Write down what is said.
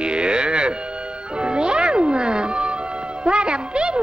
Here. Grandma, what a big